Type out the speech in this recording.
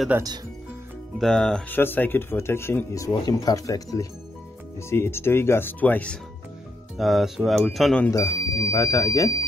That the short circuit protection is working perfectly. You see, it triggers twice. So I will turn on the inverter again.